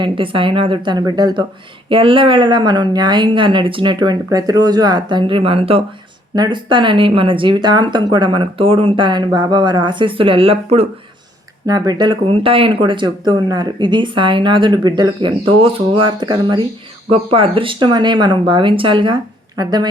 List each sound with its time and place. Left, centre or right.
0.0 s a woman's voice: right